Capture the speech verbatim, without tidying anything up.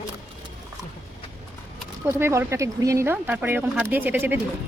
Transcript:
প্রথমে বরফটাকে ঘুরিয়ে নিল, তারপরে এরকম হাত দিয়ে চেপে চেপে দিল।